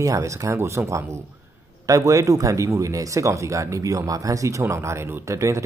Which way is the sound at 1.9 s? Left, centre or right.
Right.